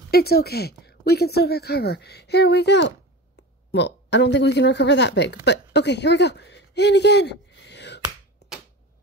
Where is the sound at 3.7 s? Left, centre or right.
Left.